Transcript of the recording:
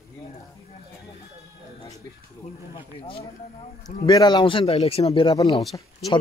बेरा लाउँछ नि त अहिले एकछिनमा बेरा पनि लाउँछ।